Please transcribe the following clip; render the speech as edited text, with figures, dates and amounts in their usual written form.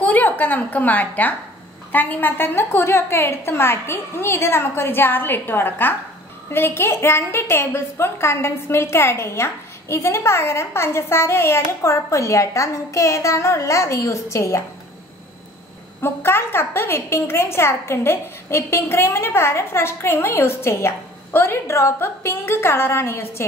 കുരുവൊക്കെ നമുക്ക് മാറ്റാം. തണ്ണിമത്തന്ന് കുരുവൊക്കെ എടുത്ത് മാറ്റി ഇനി ഇത് നമുക്കൊരു ജാറിൽ ഇട്ട് കൊടുക്കാം. ഇതിലേക്ക് 2 table spoon condense milk add ചെയ്യാം. ഇതിന് പകരം പഞ്ചസാര ആയാലും കുഴപ്പമില്ല കേട്ടോ, നിങ്ങൾക്ക് ഏതാണോ ഉള്ളത് അത് യൂസ് ചെയ്യാം. 3/4 cup whipping cream ചേർക്കുന്നുണ്ട്. വിപ്പിംഗ് ക്രീമിന് പകരം fresh cream use ചെയ്യാം. ഒരു ഡ്രോപ്പ് പിങ്ക് കളറാണ് യൂസ് ചെയ്യുന്നത്.